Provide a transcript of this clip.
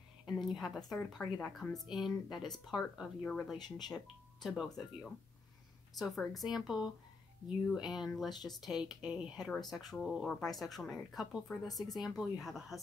And then you have a third party that comes in that is part of your relationship to both of you. So for example, you and let's just take a heterosexual or bisexual married couple for this example. You have a husband.